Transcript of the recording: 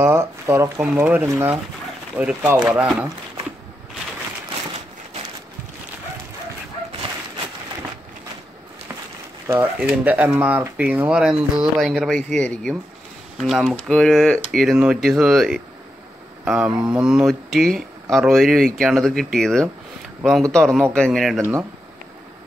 തുറക്കുമ്പോൾ വരുന്ന ഒരു കവറാണ്. ഇതിന്റെ MRP എന്ന് പറയുന്നത് ഭയങ്കര പൈസയായിരിക്കും. നമുക്കൊരു 360 രൂപയ്ക്കാണിത് കിട്ടിയത്. അപ്പോൾ നമുക്ക് തുറന്ന് നോക്കാം എങ്ങനെയുണ്ടെന്ന്.